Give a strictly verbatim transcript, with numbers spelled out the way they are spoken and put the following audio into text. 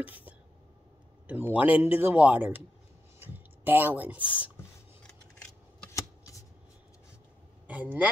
And one into the water. Balance. And then